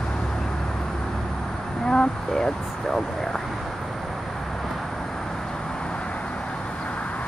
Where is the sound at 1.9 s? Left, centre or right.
Centre.